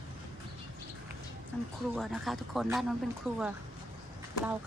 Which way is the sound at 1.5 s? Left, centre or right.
Centre.